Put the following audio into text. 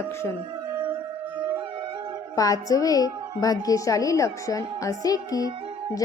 लक्षण. पाचवे भाग्यशाली लक्षण असे की.